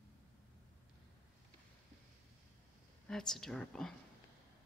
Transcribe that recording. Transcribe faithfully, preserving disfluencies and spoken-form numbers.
That's adorable.